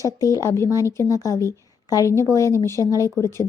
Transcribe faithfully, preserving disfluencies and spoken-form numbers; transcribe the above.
ശക്തിയിൽ അഭിമാനിക്കുന്ന കവി കഴിഞ്ഞുപോയ നിമിഷങ്ങളെക്കുറിച്ച്.